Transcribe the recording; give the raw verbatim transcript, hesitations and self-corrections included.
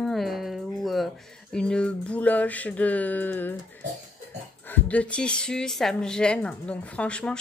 euh, ou euh, une bouloche de, de tissu, ça me gêne. Donc franchement,